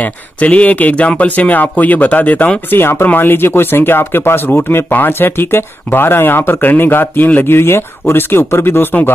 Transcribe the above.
चलिए एक एग्जाम्पल से मैं आपको ये बता देता हूँ। जैसे यहाँ पर मान लीजिए कोई संख्या आपके पास रूट में 5 है, ठीक है, बाहर यहाँ पर करनी घात 3 लगी हुई है और इसके ऊपर भी दोस्तों।